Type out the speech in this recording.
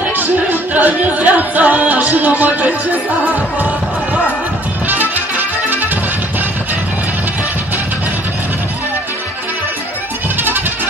Și-mi trăiesc viața și nu mă gândesc la bani.